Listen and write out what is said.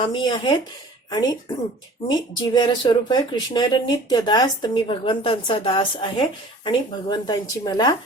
आहेत आणि मी जीवेर स्वरूप आहे, कृष्णेर नित्य दास, तर मी भगवंतांचा दास आहे आणि भगवंतांची मला.